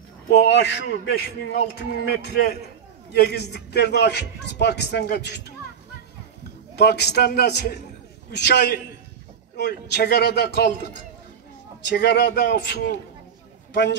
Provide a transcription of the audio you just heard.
О ашуу 5000, 6000 метре эгиздиктерди ашып, биз Пакистанга түштүк. Пакистанда 3 ай чек арада калдык. Чек арада суу.